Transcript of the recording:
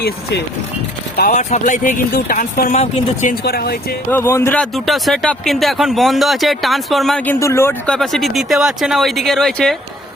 এসেছে। Power supply থেকে কিন্তু ট্রান্সফরমার কিন্তু চেঞ্জ করা হয়েছে। তো বন্ধুরা, দুটো সেট কিন্তু এখন বন্ধ আছে, ট্রান্সফরমার কিন্তু লোড ক্যাপাসিটি দিতে পারছে না, ওইদিকে রয়েছে।